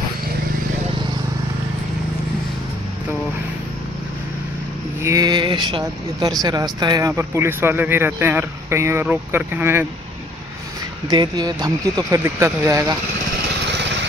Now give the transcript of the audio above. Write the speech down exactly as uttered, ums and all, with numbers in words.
तो ये शायद इधर से रास्ता है, यहाँ पर पुलिस वाले भी रहते हैं यार, कहीं अगर रोक करके हमें दे दिए धमकी तो फिर दिक्कत हो जाएगा।